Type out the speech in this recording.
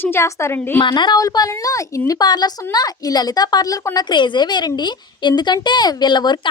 చేస్తారండి. మన రావులపాలెంలో ఇన్ని పార్లర్స్ ఉన్నా ఈ లలిత పార్లర్ కున్న క్రేజే వేరండి. ఎందుకంటే వీళ్ళ వర్క్.